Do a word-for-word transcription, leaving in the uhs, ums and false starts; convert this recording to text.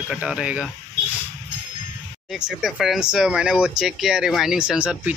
कटा रहेगा। देख सकते हैं फ्रेंड्स, मैंने वो चेक किया रिवाइंडिंग सेंसर।